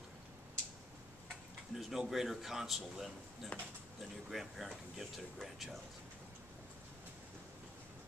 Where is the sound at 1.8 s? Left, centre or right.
Centre.